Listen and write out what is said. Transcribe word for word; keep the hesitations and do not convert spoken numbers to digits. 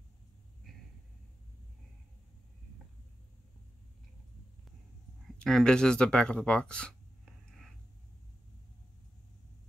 And this is the back of the box.